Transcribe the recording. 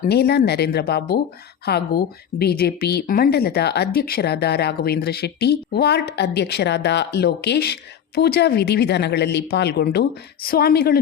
ನೇಲಾ ನರೇಂದ್ರ ಬಾಬು ಹಾಗೂ ಬಿಜೆಪಿ ಮಂಡಲದ ಅಧ್ಯಕ್ಷರಾದ ರಾಘವೇಂದ್ರ ಶೆಟ್ಟಿ, ವಾರ್ಡ್ ಅಧ್ಯಕ್ಷರಾದ ಲೋಕೇಶ್ ಪೂಜಾ ವಿಧಿವಿಧಾನಗಳಲ್ಲಿ ಪಾಲ್ಗೊಂಡು ಸ್ವಾಮಿಗಳು.